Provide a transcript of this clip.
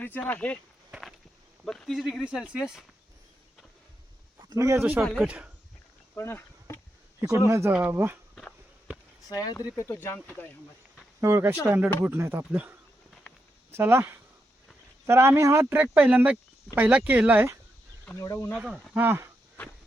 Temperature आहे 32 degree Celsius. कुठनं घ्यायचं शॉर्टकट? पण इकडूनच जा बाबा. सह्याद्री पे तो जान फिदा है हमारी. एवढं काय स्टँडर्ड बूट नाहीत आपलं. चला तर, आम्ही हा ट्रेक पहिल्यांदा पहिला केला आहे. आणि एवढ्या उन्हात ना. हां.